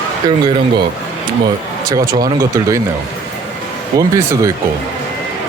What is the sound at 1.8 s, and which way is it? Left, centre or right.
Speech, centre.